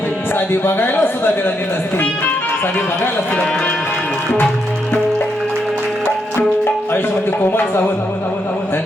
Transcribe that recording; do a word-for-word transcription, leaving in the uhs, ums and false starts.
साधी बघायला सुद्धा मिळाली नसती, साधी बघायला सुद्धा मिळाली नसती. आयुष्यामध्ये कोमल सावंत.